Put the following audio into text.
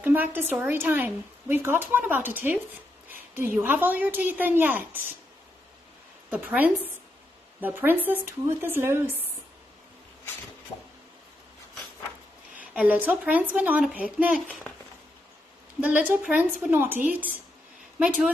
Welcome back to story time. We've got one about a tooth. Do you have all your teeth in yet? The prince's tooth is loose. A little prince went on a picnic. The little prince would not eat. My tooth.